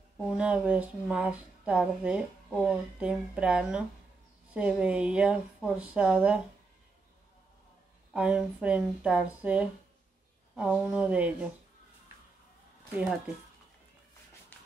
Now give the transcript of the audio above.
Una vez más, tarde o temprano, se veía forzada a enfrentarse a uno de ellos. Fíjate.